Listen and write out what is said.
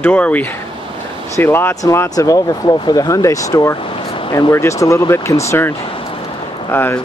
Door, we see lots and lots of overflow for the Hyundai store, and we're just a little bit concerned.